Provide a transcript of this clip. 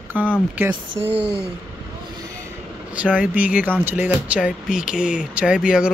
काम कैसे? चाय पी के काम चलेगा, चाय पी के, चाय पिया करो।